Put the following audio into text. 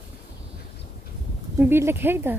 نبين لك هيدا.